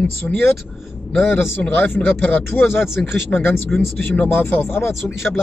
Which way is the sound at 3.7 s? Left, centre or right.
Left.